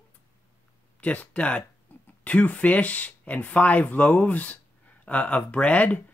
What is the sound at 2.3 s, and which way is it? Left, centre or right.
Speech, left.